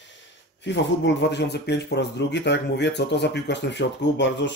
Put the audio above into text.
FIFA Football 2005 po raz drugi, tak jak mówię, co to za piłkarz ten w środku, bardzo